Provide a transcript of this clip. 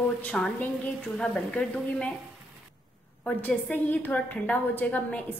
छान लेंगे। चूल्हा बंद कर दूंगी मैं और जैसे ही ये थोड़ा ठंडा हो जाएगा मैं।